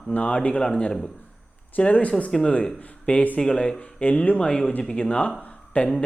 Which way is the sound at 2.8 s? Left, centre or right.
Left.